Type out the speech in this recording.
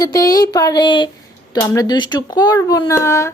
যেতেই পারে, তো আমরা দুষ্টু করব না।